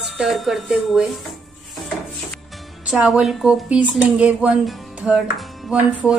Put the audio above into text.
Stir करते हुए चावल को पीस लेंगे 1/3 1/4।